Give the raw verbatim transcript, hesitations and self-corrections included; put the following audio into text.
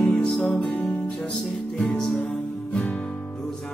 Somente a certeza dos